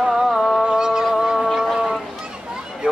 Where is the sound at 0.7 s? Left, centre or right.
Centre.